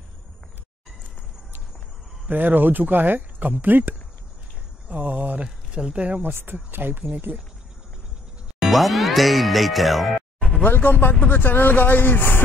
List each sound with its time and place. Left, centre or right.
2.2 s speech: right
4.8 s a sound: right
5.8 s speech: centre
6.2 s speech: right
8.5 s speech: centre
10.6 s speech: left